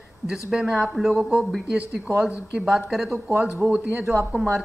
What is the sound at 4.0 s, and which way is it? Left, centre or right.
Speech, right.